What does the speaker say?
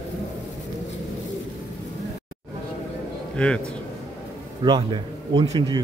Evet. Rahle 13.